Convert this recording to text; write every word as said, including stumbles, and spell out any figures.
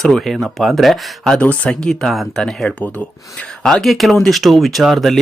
ಹೆಸರು ಏನಪ್ಪಾ ಅಂದ್ರೆ ಅದು ಸಂಗೀತ ಅಂತಾನೆ ಹೇಳ್ಬೋದು. ಹಾಗೆ ಕೆಲವೊಂದಿಷ್ಟು ವಿಚಾರದಲ್ಲಿ.